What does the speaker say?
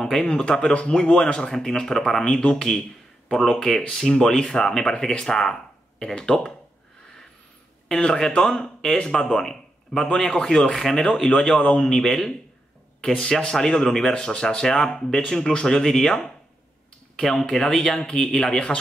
Aunque hay traperos muy buenos argentinos, pero para mí Duki, por lo que simboliza, me parece que está en el top. En el reggaetón es Bad Bunny. Bad Bunny ha cogido el género y lo ha llevado a un nivel que se ha salido del universo. O sea, de hecho, incluso yo diría que aunque Daddy Yankee y la vieja